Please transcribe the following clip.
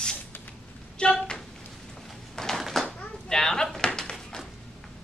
Jump. Down, up.